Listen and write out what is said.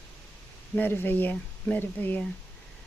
Merveilleux, merveilleux.